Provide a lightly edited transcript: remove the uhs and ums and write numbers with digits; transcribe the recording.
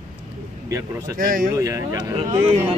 Biar prosesnya dulu ya, jangan.